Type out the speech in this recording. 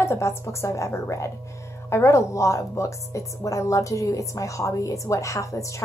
One of the best books I've ever read. I read a lot of books. It's what I love to do. It's my hobby. It's what half this